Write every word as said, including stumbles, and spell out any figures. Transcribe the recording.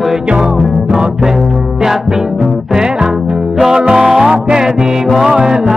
Pues yo no sé si así será, yo lo que digo es la